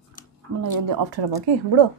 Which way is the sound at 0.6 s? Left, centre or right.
Right.